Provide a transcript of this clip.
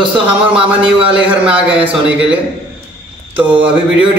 दोस्तों हम और मामा न्यू वाले घर में आ गए हैं सोने के लिए। तो अभी वीडियो।